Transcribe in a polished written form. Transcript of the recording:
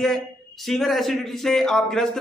है। Severe acidity से आप ग्रस्त।